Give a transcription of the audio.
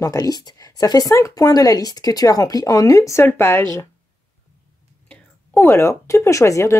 Dans ta liste, ça fait 5 points de la liste que tu as rempli en une seule page. Ou alors, tu peux choisir de